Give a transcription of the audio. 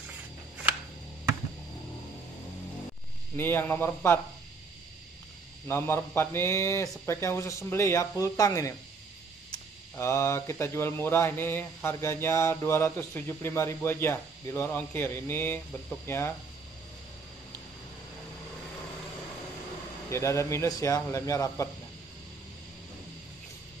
Ini yang nomor 4. Nomor 4 nih speknya khusus sembeli ya, full tang ini. Kita jual murah ini, harganya 275.000 aja di luar ongkir. Ini bentuknya tidak ada minus ya, lemnya rapat.